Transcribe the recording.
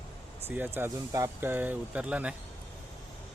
सियाचा अजून ताप काय उतरला नाही.